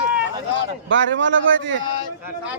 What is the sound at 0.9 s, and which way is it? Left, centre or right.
Speech, right.